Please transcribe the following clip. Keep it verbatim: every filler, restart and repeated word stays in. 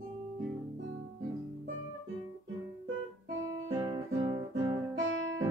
(no speech)